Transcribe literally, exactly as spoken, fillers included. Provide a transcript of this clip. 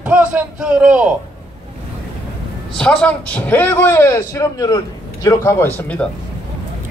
퍼센트로 사상 최고의 실업률을 기록하고 있습니다.